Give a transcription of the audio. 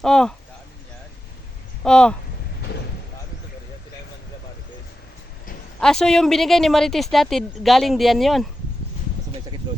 Oh. Oh. Ah, so yung binigay ni Marites dati, galing diyan yon. Kasi may sakit daw.